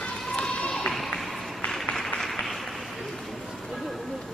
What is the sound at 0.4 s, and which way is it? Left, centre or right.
Run, left.